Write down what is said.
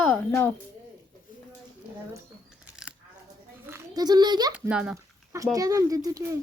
নাও। না না।